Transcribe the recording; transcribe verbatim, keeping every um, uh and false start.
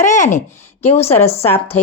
રહ્યા ને, કેવું સરસ સાફ થઈ.